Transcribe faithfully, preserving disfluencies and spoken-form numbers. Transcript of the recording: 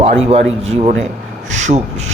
পারিবারিক জীবনে সুখ।